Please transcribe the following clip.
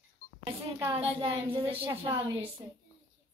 Versin, qazilərimizə də şəfa versin.